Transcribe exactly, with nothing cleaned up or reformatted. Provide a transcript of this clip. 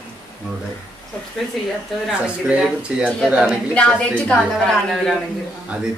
നിങ്ങളുടെ സബ്സ്ക്രൈബ് ചെയ്യാത്തവരാണെങ്കിൽ സബ്സ്ക്രൈബ് ചെയ്യാത്തവരാണെങ്കിൽ പിന്നെ ആദ്യമായിട്ട് കാണുന്നവരാണെങ്കിലും. ആദ്യമായിട്ട്.